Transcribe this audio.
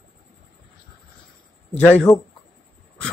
যাই হোক।